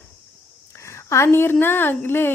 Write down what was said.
ಆ ನೀರನ್ನ ಆಗಲೇ.